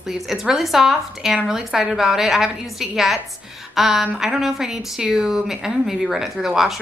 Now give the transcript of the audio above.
Sleeves. It's really soft and I'm really excited about it. I haven't used it yet. I don't know if I need to, I don't know, maybe run it through the wash.